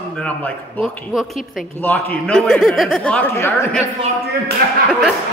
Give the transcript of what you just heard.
Then I'm like, Lockie. We'll keep thinking. Lockie. No way, man. It's Lockie. I already have locked in.